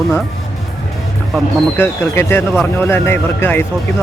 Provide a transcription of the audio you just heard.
അപ്പം നമുക്ക് ക്രിക്കറ്റ് എന്ന് പറഞ്ഞ പോലെ തന്നെ ഇവർക്ക് ഐസ് ഹോക്കി എന്ന്.